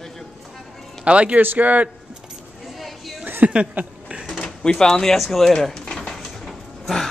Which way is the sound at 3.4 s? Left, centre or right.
Right.